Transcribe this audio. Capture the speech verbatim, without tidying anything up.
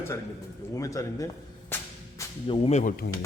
짜리입니다. 이게 오 미터짜리인데 이게 오 미터 벌통이에요.